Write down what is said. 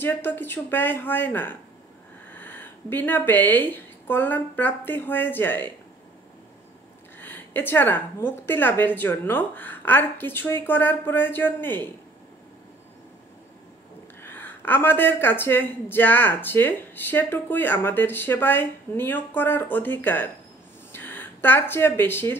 নিজের তো কিছু ব্যয় হয় না, বিনা ব্যয়েই কল্যাণ প্রাপ্তি হয়ে যায়। এছাড়া মুক্তি লাভের জন্য আর কিছুই করার প্রয়োজন নেই। আমাদের কাছে যা আছে সেটুকুই আমাদের সেবায় নিয়োগ করার অধিকার, তার চেয়ে বেশির।